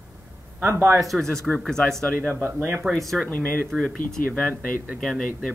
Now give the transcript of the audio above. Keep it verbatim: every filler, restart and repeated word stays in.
I'm biased towards this group because I study them, but lamprey certainly made it through the P T event. They again, they, they